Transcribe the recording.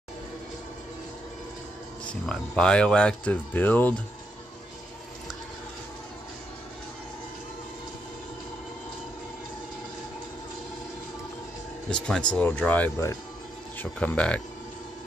See my bioactive build. This plant's a little dry, but she'll come back.